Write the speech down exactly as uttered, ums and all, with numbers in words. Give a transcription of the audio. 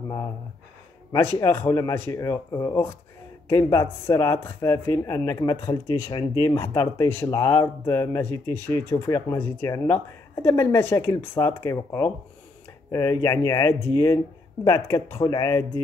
مع مع شي اخ ولا مع شي أخت. كاين بعض الصراعات خفافين، انك ما دخلتيش عندي، ما حضرتيش العرض، ما جيتيش تشوفي، ما جيتي عندنا. هذا من المشاكل بساط كيوقعوا، يعني عاديين، من بعد كتدخل عادي.